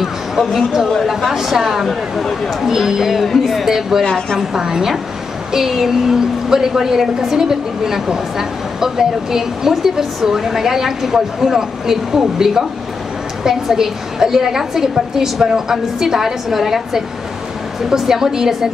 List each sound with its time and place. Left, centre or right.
0.0 s a sound: centre
1.0 s a woman's voice: centre
1.9 s speech: centre
2.6 s a woman's voice: centre
4.0 s a woman's voice: centre
4.6 s a woman's voice: centre